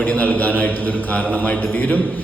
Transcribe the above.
നൽകാനായിട്ട് ഇതൊരു കാരണമായിട്ട് തീരും.